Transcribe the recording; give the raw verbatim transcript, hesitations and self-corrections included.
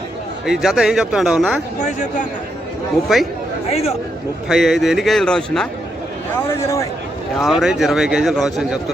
ఈ జత ఏం చెప్తున్నావునా? ముప్పై ఐదు. ముప్పై ఐదు. ఎన్ని కేజీలు రావచ్చునా? యావరేజ్ ఇరవై. యావరేజ్ ఇరవై కేజీలు రావచ్చు అని చెప్తున్నారు.